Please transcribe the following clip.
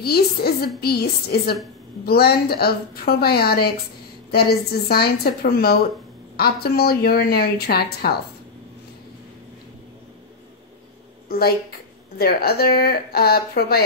Yeast is a Beast is a blend of probiotics that is designed to promote optimal urinary tract health. Like their other probiotics.